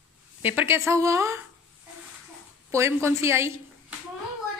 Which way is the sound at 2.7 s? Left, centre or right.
Centre.